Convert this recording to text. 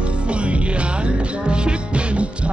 Chicken.